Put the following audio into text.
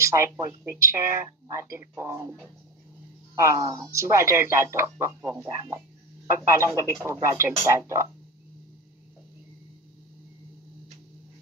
Disciple preacher, atin pong si Brother Dado Profunga. Pagpalang gabi po, Brother Dado.